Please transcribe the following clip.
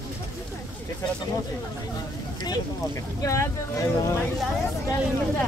¿Sí se la tomó? Sí. Sí se la tomó, ok. Gracias. Qué linda.